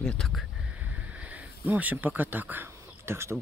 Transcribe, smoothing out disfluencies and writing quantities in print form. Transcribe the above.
Веток. Ну, в общем, пока так. Так что.